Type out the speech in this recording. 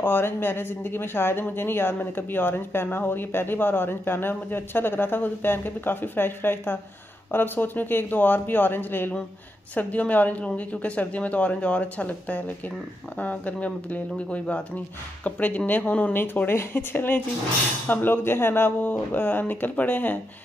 Orange मैंने ज़िंदगी में शायद मुझे नहीं याद मैंने कभी ऑरेंज पहना हो, और ये पहली बार ऑरेंज पहना है। मुझे अच्छा लग रहा था खुद पहन के भी, काफ़ी फ्रेश फ्रेश था। और अब सोच रही हूँ कि एक दो और भी ऑरेंज ले लूँ। सर्दियों में ऑरेंज लूँगी क्योंकि सर्दियों में तो ऑरेंज और अच्छा लगता है, लेकिन गर्मियों में भी ले लूँगी, कोई बात नहीं। कपड़े जितने हों उतने ही थोड़े। चलें जी, हम लोग जो है ना वो निकल पड़े हैं।